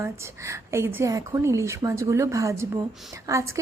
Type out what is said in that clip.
এই যে এখন ইলিশ মাছগুলো ভাজবো আজকে।